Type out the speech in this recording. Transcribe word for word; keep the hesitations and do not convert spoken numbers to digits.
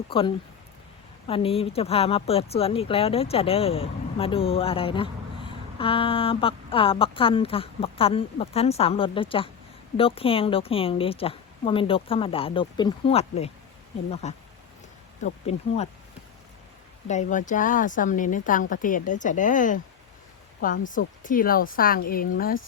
ทุกคน วันนี้จะพามาเปิดสวนอีกแล้วเด้อจ้ะเด้อมาดูอะไรนะ อ่าบักอ่าบักทันค่ะ บักทันบักทันสามรสเด้อจ้ะดกแหงดกแหงเด้อจ้ะบ่แม่นดกธรรมดาดกเป็นหวดเลย เห็นไหมคะ ดกเป็นหวด ได้บ่จ้าซำนี่ในต่างประเทศเด้อจ้ะเด้อ ความสุขที่เราสร้างเองนะ